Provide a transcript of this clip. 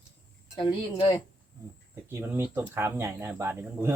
จะลิงเลย ตะกี้มันมีต้นขามใหญ่นะบาดนี้มันบ่มี